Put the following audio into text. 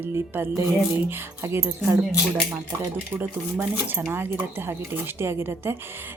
ಇರಲಿ, ಪಲ್ಯ ಇರಲಿ, ಹಾಗೆ ಕಡುಬು ಕೂಡ ಮಾಡ್ತಾರೆ. ಅದು ಕೂಡ ತುಂಬಾ ಚೆನ್ನಾಗಿರುತ್ತೆ, ಹಾಗೆ ಟೇಸ್ಟಿಯಾಗಿರುತ್ತೆ.